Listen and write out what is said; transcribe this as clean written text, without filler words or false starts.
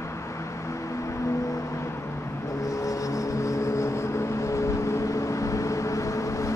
(no speech)